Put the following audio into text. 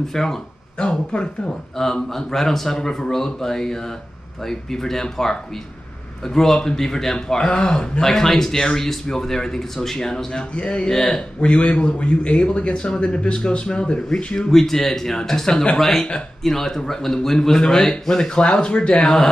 Fairlawn. Oh, what part of Fairlawn? Right on Saddle River Road by Beaver Dam Park. I grew up in Beaver Dam Park. Oh, nice. Like Heinz Dairy used to be over there. I think it's Oceano's now. Yeah. Were you able to get some of the Nabisco smell? Did it reach you? We did, you know, just on the right, you know, at the right when the wind was right. When the clouds were down.